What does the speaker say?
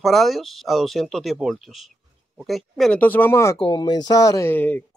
Faradios a 210 voltios. ¿Ok? Bien, entonces vamos a comenzar.